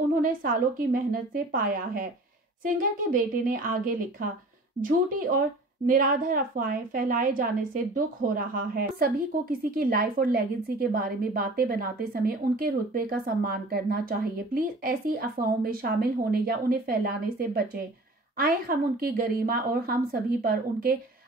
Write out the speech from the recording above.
उन्होंने सालों की मेहनत से पाया है। सिंगर के बेटे ने आगे लिखा, झूठी और निराधार अफवाहें फैलाए जाने से दुख हो रहा है। सभी को किसी की लाइफ और लेगेसी के बारे में बातें बनाते समय उनके रुतबे का सम्मान करना चाहिए। प्लीज ऐसी अफवाहों में शामिल होने या उन्हें फैलाने से बचें। आए हम उनकी गरिमा और हम सभी पर उनके